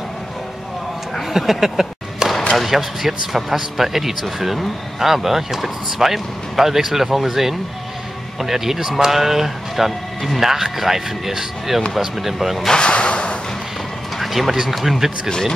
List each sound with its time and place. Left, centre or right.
1.3 s a sound: centre
2.5 s speech: centre
12.7 s speech: left
14.1 s speech: centre
15.2 s speech: centre